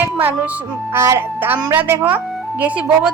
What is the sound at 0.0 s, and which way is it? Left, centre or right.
Music, right.